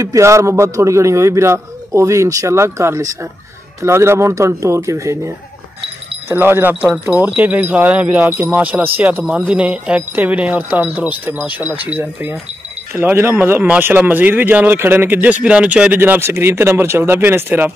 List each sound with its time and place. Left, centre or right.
0.2 s a man's voice: right
6.2 s speech: right
9.5 s speech: centre
16.0 s speech: right